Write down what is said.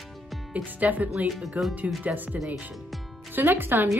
It's definitely a go-to destination. So next time